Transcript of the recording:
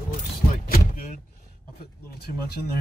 It looks like good. I put a little too much in there.